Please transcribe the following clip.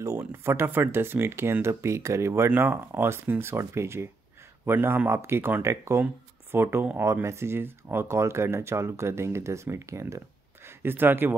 Loan फटाफट 10 minute के अंदर पे करें, वरना और स्क्रीनशॉट भेजिए, वरना हम आपके कॉन्टैक्ट को फ़ोटो और मैसेजेस और कॉल करना चालू कर देंगे 10 मिनट के अंदर। इस तरह के।